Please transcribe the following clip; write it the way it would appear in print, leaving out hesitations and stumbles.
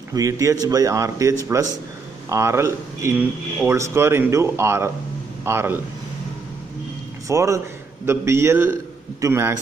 VTH by RTH plus RL in whole square into RL. For the PL to max.